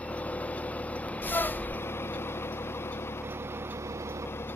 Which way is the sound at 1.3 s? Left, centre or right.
Left.